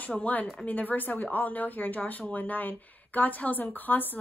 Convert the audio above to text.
1, I mean, the verse that we all know here in Joshua 1:9, God tells them constantly.